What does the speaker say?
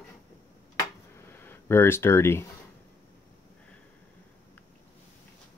Very sturdy.